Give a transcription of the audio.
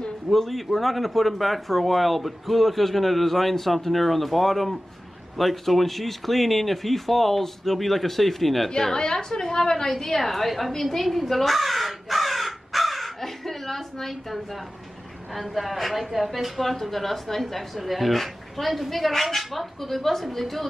We're not going to put him back for a while, but Kullike's going to design something there on the bottom. Like, so when she's cleaning, if he falls, there'll be like a safety net there. Yeah, I actually have an idea. I've been thinking a lot like last night and like best part of the last night actually. I'm trying to figure out what could we possibly do.